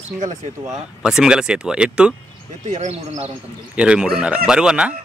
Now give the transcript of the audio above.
సింగల సేతువ. పశ్చిమగల సేతువ. ఎత్తు? ఎత్తు 23.5 ఉంటుంది. 23.5. బరువు అన్న?